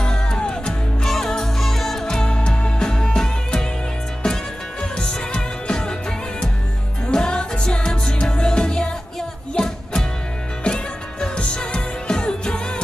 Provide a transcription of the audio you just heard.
For all the times you rule, yeah.